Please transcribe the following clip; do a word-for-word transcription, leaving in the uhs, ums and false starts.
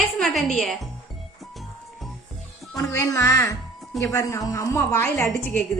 பேச மாட்டேன்டியே. உனக்கு வேணுமா? இங்க பாருங்க, அவங்க அம்மா வாயில அடிச்சு கேக்குது.